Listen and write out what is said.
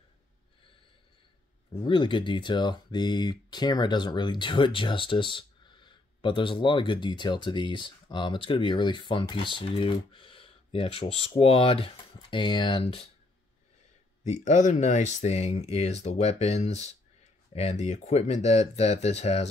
Really good detail. The camera doesn't really do it justice, but there's a lot of good detail to these. It's going to be a really fun piece to do. The actual squad. And the other nice thing is the weapons and the equipment that this has.